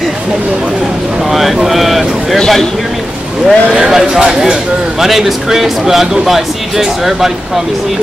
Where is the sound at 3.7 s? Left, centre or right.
Centre.